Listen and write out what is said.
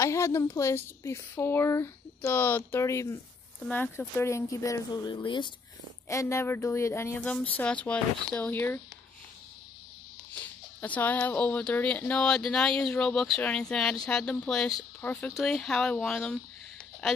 I had them placed before the max of 30 incubators was released, and never deleted any of them, so that's why they're still here. That's how I have over 30. No, I did not use Robux or anything. I just had them placed perfectly how I wanted them. I